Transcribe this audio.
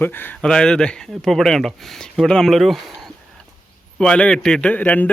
അതായത് ഇപ്പോൾ ഇവിടെ കണ്ടോ, ഇവിടെ നമ്മളൊരു വല കെട്ടിയിട്ട് രണ്ട്